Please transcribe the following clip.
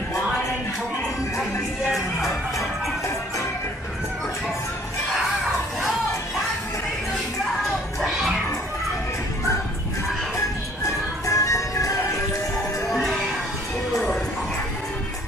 Why I'm helping.